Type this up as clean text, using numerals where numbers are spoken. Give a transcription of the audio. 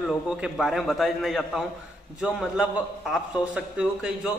लोगों के बारे में बता देना चाहता हूँ जो मतलब आप सोच सकते हो कि जो।